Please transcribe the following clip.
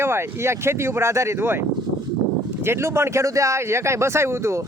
કહેવાય એ આ ખેતી ઉપર આધારિત હોય. જેટલું પણ ખેડૂતે આ જે કાંઈ બસાવ્યું હતું.